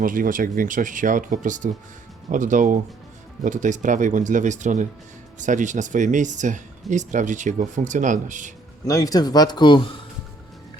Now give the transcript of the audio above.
Możliwość, jak w większości aut, po prostu od dołu go tutaj z prawej bądź z lewej strony wsadzić na swoje miejsce i sprawdzić jego funkcjonalność. No i w tym wypadku